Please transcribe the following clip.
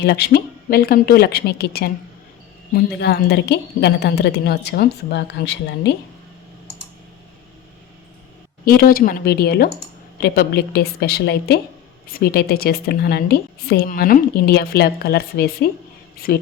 Lakshmi, welcome to Lakshmi kitchen. ముందుగా అందరికీ గణతంత్ర దినోత్సవం శుభాకాంక్షలు అండి. ఈరోజు మన వీడియోలో republic day special అయితే స్వీట్ అయితే చేస్తున్నానండి. సేమ్ మనం India flag colours వేసి స్వీట్.